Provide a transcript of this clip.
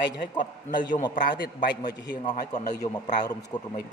កហើយគាត់នៅយកមកប្រើទៀតបែកមកជាហៀងអស់ហើយគាត់នៅយកមកប្រើរុំស្គុតរុំអី។